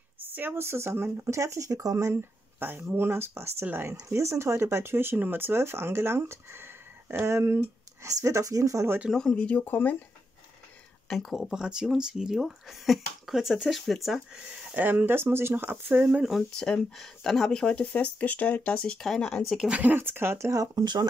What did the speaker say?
Servus zusammen und herzlich willkommen bei Monas Basteleien. Wir sind heute bei Türchen Nummer 12 angelangt. Es wird auf jeden Fall heute noch ein Video kommen. Ein Kooperationsvideo. Kurzer Tischflitzer. Das muss ich noch abfilmen und dann habe ich heute festgestellt, dass ich keine einzige Weihnachtskarte habe und schon